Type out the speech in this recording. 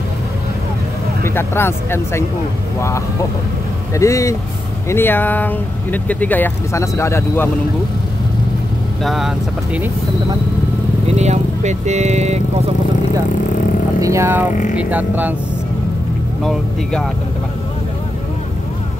Vita Trans M Seng U. Wow. Jadi ini yang unit ketiga ya. Di sana sudah ada dua menunggu. Dan seperti ini teman-teman. Ini yang PT 003, artinya Vita Trans 03 teman-teman.